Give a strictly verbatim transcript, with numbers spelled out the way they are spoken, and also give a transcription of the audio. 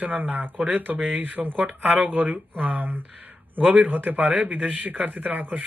না করে, তবে এই সংকট আরও গভীর হতে পারে। বিদেশি শিক্ষার্থীদের আকর্ষণ।